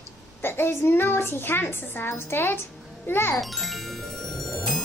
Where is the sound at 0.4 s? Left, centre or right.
Left.